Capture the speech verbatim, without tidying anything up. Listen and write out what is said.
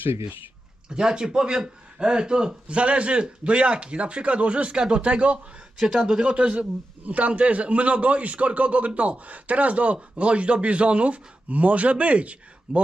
Przywieźć? Ja ci powiem, e, to zależy do jakich. Na przykład łożyska do tego, czy tam do tego, to jest, tam to jest mnogo i skorkogo dno. Teraz do, choć do bizonów może być, bo